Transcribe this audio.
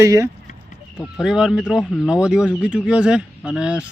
તો ફરીવાર મિત્રો, નવો દિવસ ઉગી ચૂક્યો છે અને.